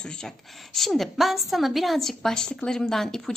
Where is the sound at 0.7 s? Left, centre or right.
Centre.